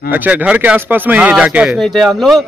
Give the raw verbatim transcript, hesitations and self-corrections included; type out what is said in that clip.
अच्छा, घर के आसपास में ही जाके हाँ, आसपास में ही थे हम लोग।